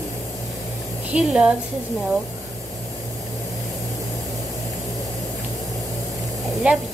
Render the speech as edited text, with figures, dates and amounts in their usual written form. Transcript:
He loves his milk. I love you.